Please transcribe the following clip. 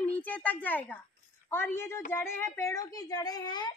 नीचे तक जाएगा। और ये जो जड़ें हैं, पेड़ों की जड़ें हैं।